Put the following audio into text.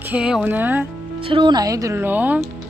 이렇게 오늘 새로운 아이들로.